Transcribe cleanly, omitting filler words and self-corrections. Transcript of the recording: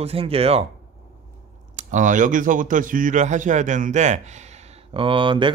생겨요. 여기서부터 주의를 하셔야 되는데, 내가